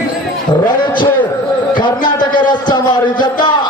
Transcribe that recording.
రాయచూర్ కర్ణాటక రాష్ట్రం వారి జత.